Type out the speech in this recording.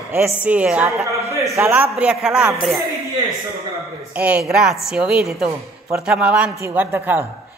Eh sì, Siamo calabresi. Calabria, Calabria. E fieri di essere calabresi. Grazie, lo vedi tu. Portiamo avanti, guarda qua.